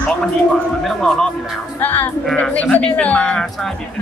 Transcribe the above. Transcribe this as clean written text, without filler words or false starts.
บล็อกมันดีกว่า มันไม่ต้องรอรอบอยู่แล้ว อ่า ฉะนั้นบิดเป็นมาใช่บิดเป็น